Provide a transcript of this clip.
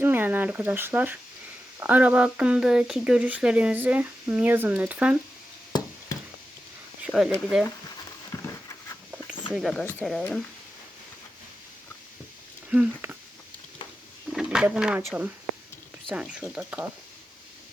Yani arkadaşlar. Araba hakkındaki görüşlerinizi yazın lütfen. Şöyle bir de kutusuyla gösterelim. Bir de bunu açalım. Sen şurada kal.